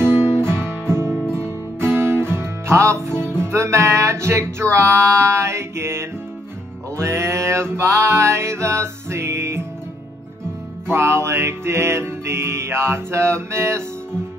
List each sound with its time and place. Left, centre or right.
0.0 s guitar: right
1.3 s music: right
10.9 s music: right